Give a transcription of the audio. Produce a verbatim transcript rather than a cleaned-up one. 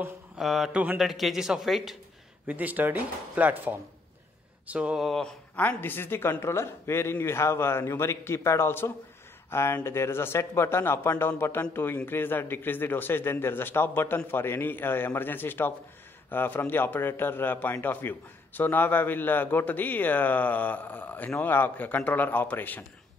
Uh, two hundred kilograms of weight with the sturdy platform. So, and this is the controller wherein you have a numeric keypad also, and there is a set button, up and down button to increase or decrease the dosage. Then there is a stop button for any, uh, emergency stop, uh, from the operator, uh, point of view. So now I will, uh, go to the, uh, you know, uh, controller operation.